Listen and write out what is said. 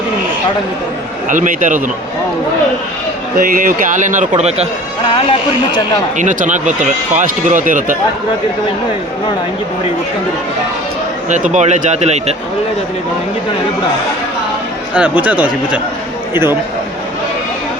ಕಾಡಲ್ಲಿ ಮೇಯ್ತಾ. ಅಲ್ಲಿ ಮೇಯ್ತಾ ಇರೋದು. ಸೊ ಈಗ ಇವಕ್ಕೆ ಹಾಲೇನಾದ್ರು ಕೊಡಬೇಕಾ? ಅಣ್ಣ, ಹಾಲು ಹಾಕೋರು ಇನ್ನೂ ಚಂದ ಅಣ್ಣ. ಇನ್ನೂ ಚೆನ್ನಾಗಿ ಬರ್ತವೆ, ಫಾಸ್ಟ್ ಗ್ರೋತ್ ಇರುತ್ತೆ. ಫಾಸ್ಟ್ ಗ್ರೋತ್ ಇರ್ತವೆ ಇನ್ನೂ. ನೋಡೋಣ, ಹಂಗಿದ್ದು ಮರಿ ಉಟ್ಕೊಂಡಿರ್ತದೆ. ಅಂದರೆ ತುಂಬ ಒಳ್ಳೆ ಜಾತಿಲಿ ಐತೆ. ಒಳ್ಳೆ ಜಾತ್ರೆ ಐತೆ, ಹಂಗಿದ್ದು ಎಲ್ಲ ಬಿಡ. ಅಲ್ಲ, ಭುಜ ತೋರಿಸಿ, ಭುಜ ಇದು.